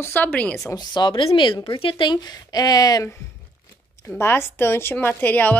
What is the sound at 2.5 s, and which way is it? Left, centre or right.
Speech, left.